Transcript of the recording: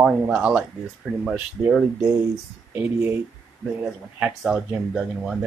Volume, I like this pretty much. The early days, 88, I think that's when Hacksaw Jim Duggan won.